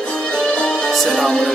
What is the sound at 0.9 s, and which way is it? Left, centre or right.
Music, centre.